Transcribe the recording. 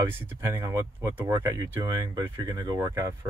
Obviously, depending on what the workout you're doing, but if you're going to go work out for